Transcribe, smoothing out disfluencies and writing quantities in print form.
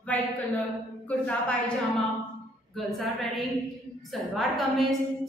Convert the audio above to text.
White color, kurta pajama. Girls are wearing salwar kameez.